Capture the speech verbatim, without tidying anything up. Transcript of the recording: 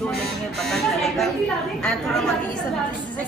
देखेंगे पता चलेगा। एंड थोड़ा बहुत ये सब। This is.